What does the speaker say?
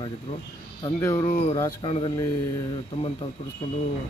ಆಗಿದ್ದರು. ತಂದೆಯವರು ರಾಜಕಾರಣದಲ್ಲಿ ತಮ್ಮನ್ನು ತಾವು ತೊಡಗಿಸ್ಕೊಂಡು.